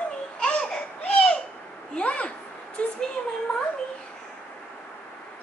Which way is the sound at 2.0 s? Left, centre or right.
Left.